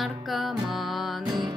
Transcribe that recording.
Наркоманы.